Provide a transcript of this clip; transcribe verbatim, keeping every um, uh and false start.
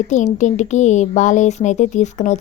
అయితే ఇంటింటికి బాలయేసుని అయితే తీసుకుని.